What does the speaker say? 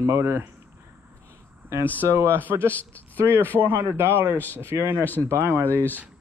Motor. And so for just $300 or $400, if you're interested in buying one of these,